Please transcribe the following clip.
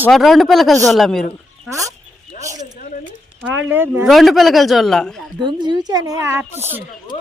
వాడు రెండు పిల్లకలు చూడాల మీరు? రెండు పిల్లకలు చూడాల. దొంగ చూచానే.